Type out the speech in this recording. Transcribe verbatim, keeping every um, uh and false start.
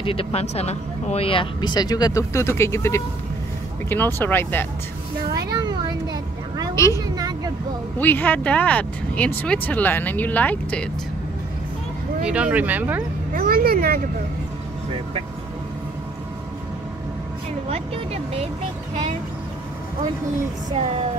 Di depan sana. Oh ya, bisa juga tuh. Tuh tuh kayak gitu, Dip. We can also ride that. No, I don't want that. I want Eh. another boat. We had that in Switzerland and you liked it. You don't remember? I want another boat. Bebek. And what do the bebek have on his uh,